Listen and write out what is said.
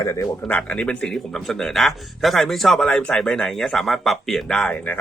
แต่ที่ผมถนัดอันนี้เป็นสิ่งที่ผมนำเสนอนะ ถ้าใครไม่ชอบอะไรใส่ใบไหนเงี้ยสามารถปรับเปลี่ยนได้นะครับ